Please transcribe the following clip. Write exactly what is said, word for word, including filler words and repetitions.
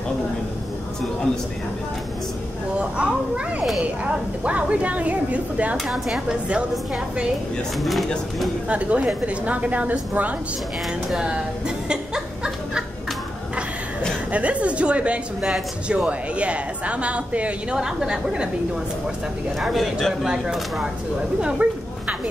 Other women to understand business. Well, all right. Um, wow, we're down here in beautiful downtown Tampa, Zelda's Cafe. Yes, indeed. Yes, indeed. About to go ahead and finish knocking down this brunch, and uh, and this is Joy Banks from That's Joy. Yes, I'm out there. You know what? I'm gonna we're gonna be doing some more stuff together. I really Yeah, enjoy Black definitely. Girls Rock too. Like, we're gonna we I mean.